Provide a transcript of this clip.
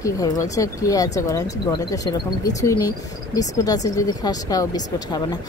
কী খাবি? বলছে কী আছে ঘরে? ঘরে তো সেরকম কিছুই নেই, বিস্কুট আছে, যদি খাস খাও, বিস্কুট খাবে না।